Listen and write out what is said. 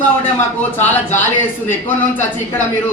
ఉంటే మాకు చాలా జాలి వేస్తుంది. ఎక్కువ నుంచి వచ్చి ఇక్కడ మీరు.